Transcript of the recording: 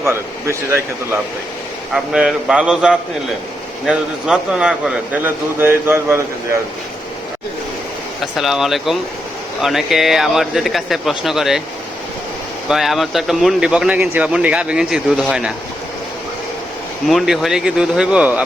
পারেন, বেশি রাখে তো লাভ নেই। আপনার ভালো জাত নিলেন, নিয়ে যদি যত্ন না করেন তাহলে দুধ এই 10-12 কেজি আসবে। আসসালামু আলাইকুম। অনেকে আমাদের কাছে প্রশ্ন করে, ভাই আমার তো একটা মুন্ডি বকনা কিনছি বা মুন্ডি গাভী কিনছি, দুধ হয় না, মুন্ডি হলে কি দুধ হইব?